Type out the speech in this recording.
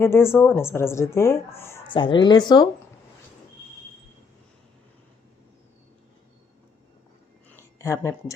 દઈશું અને સરસ રીતે સાતળી લેશું. આપણે.